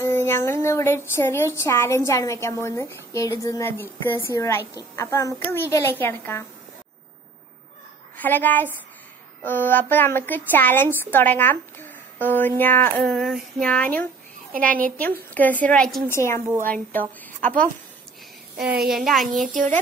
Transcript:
ഞങ്ങളിന്ന് ഇവിടെ ചെറിയൊരു ചാലഞ്ചാണ് വെക്കാൻ പോകുന്നത്, എഴുതുന്നതിൽ കേഴ്സീവ് റൈറ്റിംഗ്. അപ്പൊ നമുക്ക് വീഡിയോയിലേക്ക് കിടക്കാം. ഹലോ ഗായ്സ്, അപ്പൊ നമുക്ക് ചാലഞ്ച് തുടങ്ങാം. ഞാനും എന്റെ അനിയത്തിയും കേഴ്സീവ് റൈറ്റിംഗ് ചെയ്യാൻ പോവാണ് കേട്ടോ. അപ്പോൾ എന്റെ അനിയത്തിയുടെ